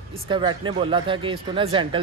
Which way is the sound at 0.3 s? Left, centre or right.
Centre.